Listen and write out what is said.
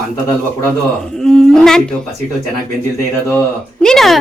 ಅಂತದಲ್ವಾ ಕೊಡೋದು? ಹಸಿಟ್ಟು ಪಸಿಟು ಚೆನ್ನಾಗಿ ಬೆಂದಿಲ್ದೆ ಇರೋದು. ನೀನು.